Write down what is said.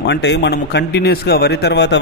అంటే మనము కంటిన్యూస్గా వరి తర్వాత.